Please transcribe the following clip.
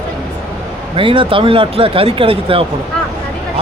மெயினாக தமிழ்நாட்டில் கறிக்கடைக்கு தேவைப்படும்.